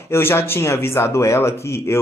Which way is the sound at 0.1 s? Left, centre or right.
Left.